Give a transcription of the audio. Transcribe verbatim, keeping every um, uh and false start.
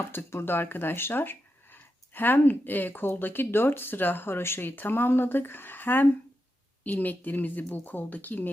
Yaptık burada arkadaşlar? Hem e, koldaki dört sıra haroşayı tamamladık, hem ilmeklerimizi bu koldaki ilmek